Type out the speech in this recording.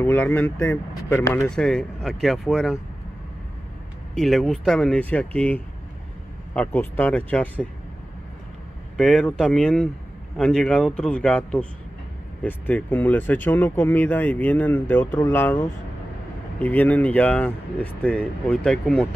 Regularmente permanece aquí afuera y le gusta venirse aquí a acostar, a echarse. Pero también han llegado otros gatos, como les echa uno comida y vienen de otros lados y vienen y ya, ahorita hay como